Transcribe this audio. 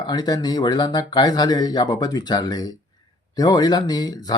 आणि त्यांनी वडिलांना काय झाले याबाबत विचारले. तेव्हा वडिलांनी.